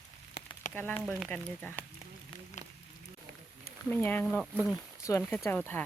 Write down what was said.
กำลังเบิ่งกันอยู่จ้ะ ไม่ยางเลาะเบิ่งสวนเข้าเจ้าถา